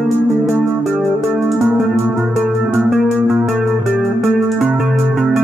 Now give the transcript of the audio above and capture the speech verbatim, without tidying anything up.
(no speech)